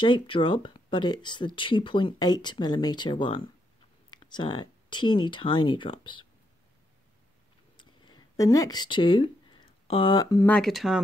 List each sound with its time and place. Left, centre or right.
0.0 s speech: left
7.7 s speech: centre